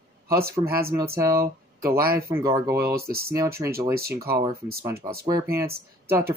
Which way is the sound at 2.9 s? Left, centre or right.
Right.